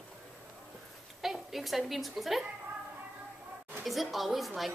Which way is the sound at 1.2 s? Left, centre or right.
Centre.